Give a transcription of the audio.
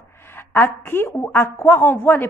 À qui ou à quoi renvoient les